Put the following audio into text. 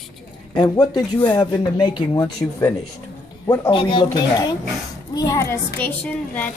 And what did you have in the making once you finished? What are we looking at? We had a station that